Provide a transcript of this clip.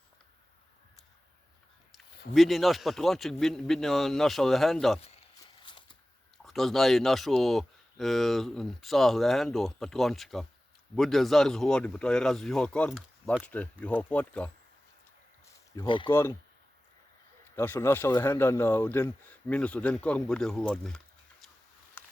Бідний наш патрончик, бідна наша легенда. Хто знає нашу пса легенду, патрончика, буде зараз голодний, бо то якраз його корм, бачите, його фотка, його корм. Так що наша легенда на один мінус один корм буде голодний.